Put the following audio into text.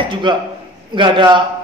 Juga nggak ada.